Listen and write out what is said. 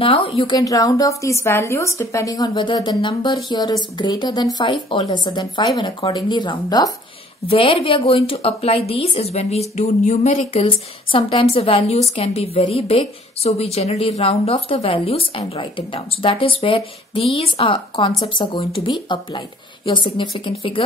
Now you can round off these values depending on whether the number here is greater than 5 or lesser than 5, and accordingly round off. Where we are going to apply these is when we do numericals. Sometimes the values can be very big, so we generally round off the values and write it down. So that is where these concepts are going to be applied. Your significant figure.